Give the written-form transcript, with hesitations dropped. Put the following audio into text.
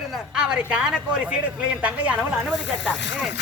அவரை காண கோரி சீடர்களை என் தங்கையானவள் அனுமதி கேட்டார்.